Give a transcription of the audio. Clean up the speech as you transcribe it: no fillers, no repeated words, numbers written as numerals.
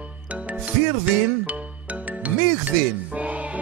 Φίρδιν, μίγδιν.